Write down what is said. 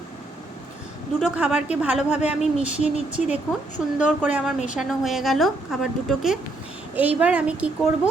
দুটো খাবারকে ভালোভাবে আমি মিশিয়ে নিচ্ছি। দেখুন সুন্দর করে আমার মেশানো হয়ে গেল খাবার দুটোকে। এইবার আমি কি করব?